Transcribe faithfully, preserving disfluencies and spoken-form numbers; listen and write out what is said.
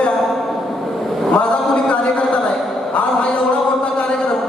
माझा कोणी कार्यकर्ता नाही. आज हा एवढा मोठा कार्यक्रम.